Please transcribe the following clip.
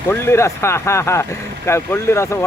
கொள்ளு ரசம், கொள்ளு ரசம்.